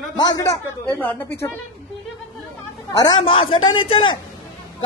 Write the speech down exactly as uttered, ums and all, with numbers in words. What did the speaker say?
Mask हटा, एक minute पीछे। अरे मास्क हटा नीचे ले।